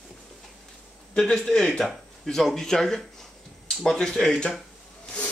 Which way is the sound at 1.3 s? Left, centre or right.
Centre.